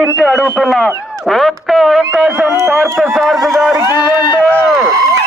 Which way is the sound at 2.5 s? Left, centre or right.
Right.